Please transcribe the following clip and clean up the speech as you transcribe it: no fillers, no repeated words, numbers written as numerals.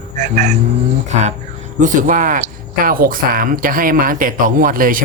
อืมครับรู้สึกว่า963จะให้มาตั้งแต่ต่องวดเลยใช่